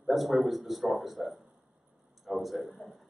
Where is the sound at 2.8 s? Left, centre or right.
Left.